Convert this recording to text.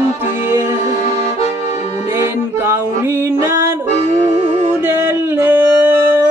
Tie, unen kauniin näen uudelleen.